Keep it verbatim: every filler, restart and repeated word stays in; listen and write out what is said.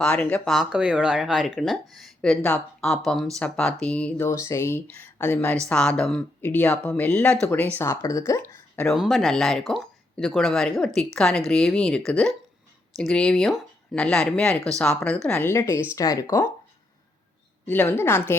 பாருங்கள், பார்க்கவே எவ்வளோ அழகாக இருக்குன்னு. இந்த ஆப்பம், சப்பாத்தி, தோசை, அதே மாதிரி சாதம், இடியாப்பம் எல்லாத்துக்கூடையும் சாப்பிட்றதுக்கு ரொம்ப நல்லா இருக்கும். இது கூட பாருங்க, ஒரு திக்கான கிரேவியும் இருக்குது. கிரேவியும் நல்லா அருமையாக இருக்கும், சாப்பிட்றதுக்கு நல்ல டேஸ்ட்டாக இருக்கும். இதில் வந்து நான் தே.